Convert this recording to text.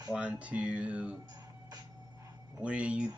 onto where you